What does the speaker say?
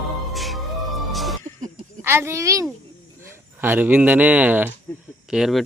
అరవింద్. అరవింద్ అనే పేరు.